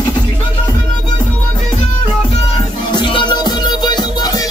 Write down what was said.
She no love you, love you,